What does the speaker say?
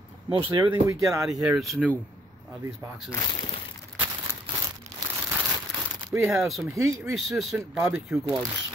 Mostly everything we get out of here is new out of these boxes. We have some heat-resistant barbecue gloves.